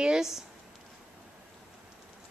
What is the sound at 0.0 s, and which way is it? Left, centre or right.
Speech, centre.